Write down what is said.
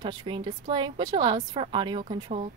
Touchscreen display, which allows for audio control.